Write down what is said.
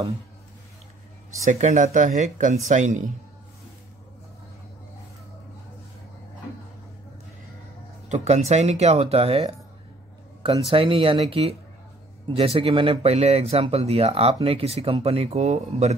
Second आता है consignee. तो कंसाइनी क्या होता है? कंसाइनी यानी कि जैसे कि मैंने पहले एग्जांपल दिया, आपने किसी कंपनी को